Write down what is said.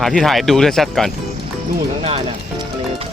หาที่ถ่ายดูชัดๆก่อน นู่นข้างหน้าน่ะทะเล